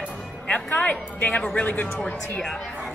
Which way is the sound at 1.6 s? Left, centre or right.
Left.